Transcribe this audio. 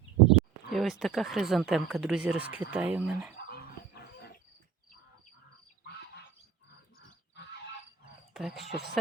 І ось така хризантемка, друзі, розквітає у мене. Так що все.